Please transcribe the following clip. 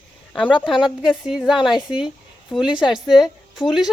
আমরা থানাত গেছি, জানাইছি, পুলিশ আসছে, পুলিশ।